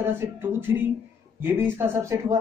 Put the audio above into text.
तरह से 2 3 ये भी इसका सबसेट हुआ।